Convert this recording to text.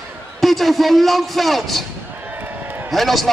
Pieter van Lankveld. Hij als